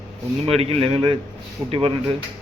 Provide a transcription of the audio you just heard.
ഒന്നും മേടിക്കില്ലേ നിങ്ങൾ കുട്ടി പറഞ്ഞിട്ട്?